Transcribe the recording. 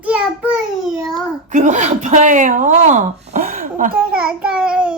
아빠예요. 그거 아빠예요.